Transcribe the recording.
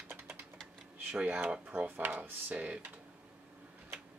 Show you how a profile is saved.